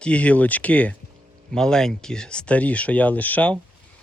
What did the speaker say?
Ті гілочки маленькі, старі, що я лишав,